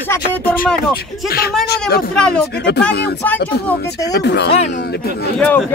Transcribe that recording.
Saque de tu hermano. Si es tu hermano, demostralo. Que te pague un pancho o que te dé el gusano. Yo,